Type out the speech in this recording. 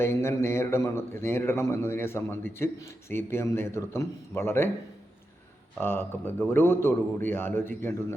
എങ്ങനെ നേരിടണം എന്നതിനെ സംബന്ധിച്ച് CPM നേതൃത്വം വളരെ ഗൗരവത്തോടു കൂടി ആലോചിക്കേണ്ടുന്ന.